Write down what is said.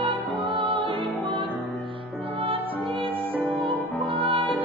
That is so.